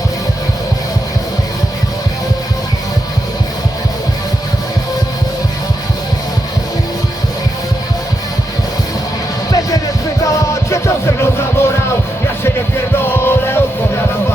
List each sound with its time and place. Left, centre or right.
10.2 s music: left
13.1 s music: left